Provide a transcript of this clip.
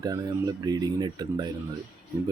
നമ്മൾ ബ്രീഡിങ്ങിന് ഇട്ടിട്ടുണ്ടായിരുന്നത്. ഇനിയിപ്പോൾ.